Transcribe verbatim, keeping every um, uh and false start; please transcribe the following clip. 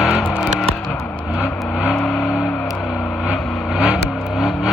(no speech)